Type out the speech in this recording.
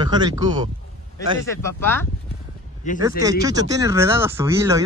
Mejor el cubo. Ese es el papá. Y ese es el hijo. Es que el Chucho tiene enredado su hilo.